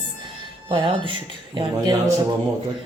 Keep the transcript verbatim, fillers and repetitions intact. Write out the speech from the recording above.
Bayağı düşük. Yani genel Bunlar yarın olarak sabah muhakkak.